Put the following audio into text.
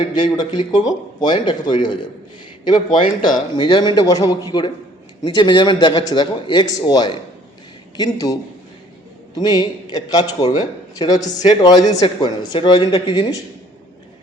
যেই ওটা ক্লিক করবো, পয়েন্ট একটা তৈরি হয়ে যাবে। এবার পয়েন্টটা মেজারমেন্টে বসাবো কী করে? নিচে মেজারমেন্ট দেখাচ্ছে, দেখো XY। কিন্তু তুমি এক কাজ করবে, সেটা হচ্ছে set origin set করে নেবে। সেট অরিজিনটা কী জিনিস?